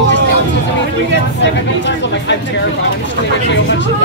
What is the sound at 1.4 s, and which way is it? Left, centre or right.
Speech, left.